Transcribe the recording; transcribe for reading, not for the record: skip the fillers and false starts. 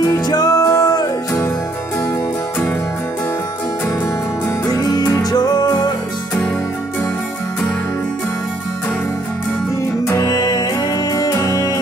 Rejoice. Rejoice. Emmanuel.